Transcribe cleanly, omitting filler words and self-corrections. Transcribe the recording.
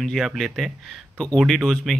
mg आप लेते हैं तो OD dose में।